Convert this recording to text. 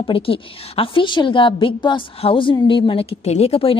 Official గా big boss house నుండి మనకి తెలియకపోయినా.